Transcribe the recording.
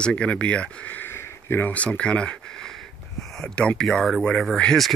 Isn't going to be a, you know, some kind of dump yard or whatever. His